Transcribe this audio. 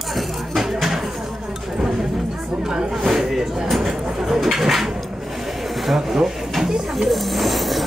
괜찮아, 더 줘?